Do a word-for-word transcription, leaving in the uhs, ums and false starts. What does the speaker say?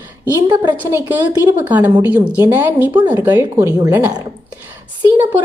இந்த பிரச்சினைக்கு தீர்வு காண முடியும் என நிபுணர்கள் கூறியுள்ளனர். சீன.